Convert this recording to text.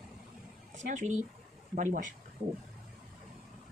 Smells really body wash. Oh.